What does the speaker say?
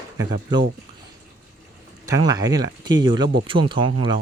นะครับโรค ทั้งหลายนี่แหละที่อยู่ระบบช่วงท้องของเรา